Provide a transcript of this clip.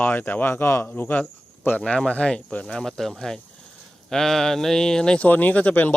อย แต่ว่าก็ลุงก็เปิดน้ำมาให้ เปิดน้ำมาเติมให้ ในโซนนี้ก็จะเป็น